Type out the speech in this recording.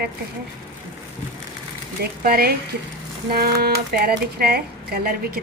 करते हैं। देख पा रहे हैं कितना प्यारा दिख रहा है, कलर भी।